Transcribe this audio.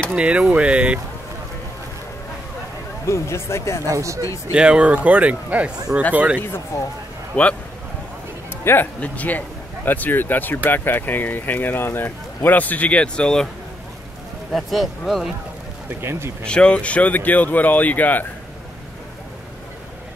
It away. Boom, just like that. That's what these things Yeah, we're recording. Nice. We're recording. That's what these are for. What? Yeah. Legit. That's your backpack hanger. You hang it on there. What else did you get, Solo? That's it, really. The Genji pin. Show the guild what all you got.